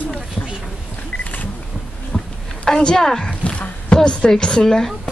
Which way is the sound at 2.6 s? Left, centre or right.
Left.